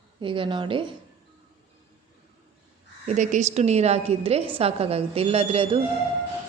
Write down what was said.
ಈಗ ನೋಡಿ, ಇದಕ್ಕೆ ಇಷ್ಟು ನೀರು ಹಾಕಿದರೆ ಸಾಕಾಗುತ್ತೆ, ಇಲ್ಲಾದರೆ ಅದು.